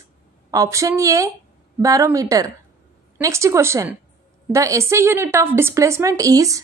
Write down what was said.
Option A, barometer. Next question. The SI unit of displacement is?